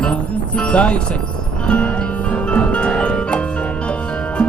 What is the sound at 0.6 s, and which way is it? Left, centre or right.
Speech, left.